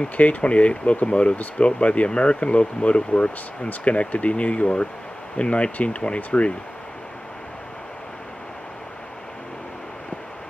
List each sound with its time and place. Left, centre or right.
0.2 s speech: left